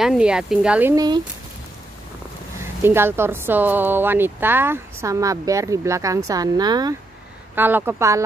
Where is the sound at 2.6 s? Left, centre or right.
Centre.